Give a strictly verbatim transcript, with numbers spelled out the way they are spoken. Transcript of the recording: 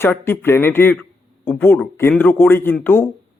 চারটি প্ল্যানেটের উপর কেন্দ্র করে কিন্তু।